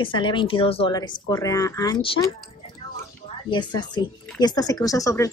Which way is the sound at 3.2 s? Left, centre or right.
Centre.